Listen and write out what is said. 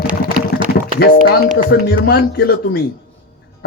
हे स्थान कसं निर्माण केलं तुम्ही.